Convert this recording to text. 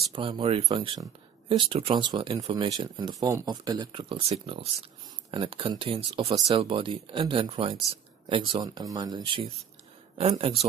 Its primary function is to transfer information in the form of electrical signals, and it contains of a cell body and dendrites, axon and myelin sheath, and axon.